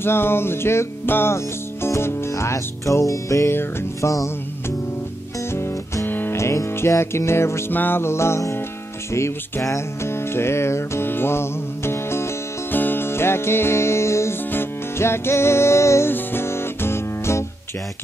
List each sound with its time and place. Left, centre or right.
0.0 s music: left
1.3 s speech: left
3.4 s music: left
6.0 s music: left
6.3 s music: left
7.7 s music: left
8.0 s music: left
12.7 s music: left